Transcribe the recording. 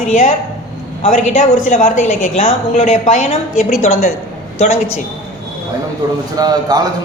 ஆசிரியர் அவர்கிட்ட ஒரு சில வார்த்தைகளை கேட்கலாம். உங்களுடைய பயணம் எப்படி தொடங்குச்சு? பயணம் தொடங்குச்சுன்னா காலேஜ்.